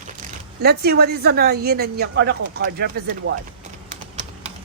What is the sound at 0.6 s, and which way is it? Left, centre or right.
A woman's voice, right.